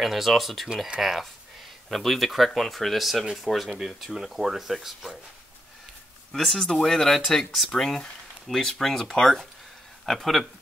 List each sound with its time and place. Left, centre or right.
0.0 s speech: centre
3.7 s speech: centre
6.3 s speech: centre